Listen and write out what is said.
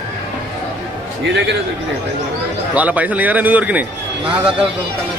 నీ దగ్గర దొరికినాయి. వాళ్ళ పైసలు నీ దగ్గర ఎందుకు దొరికినాయి? నా దగ్గర దొరకలేదు.